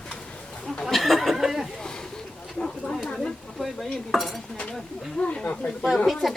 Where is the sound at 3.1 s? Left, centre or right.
Centre.